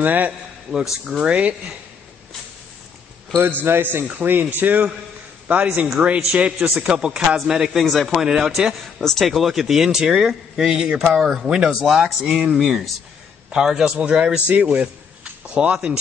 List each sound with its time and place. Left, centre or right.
0.0 s a man's voice: right
0.7 s speech: centre
1.3 s speech: right
3.6 s a man's voice: right; by 7.8 s centre
7.8 s speech: centre
8.2 s speech: centre
12.2 s speech: right
12.5 s speech: centre
13.9 s speech: right
14.5 s a man's voice: right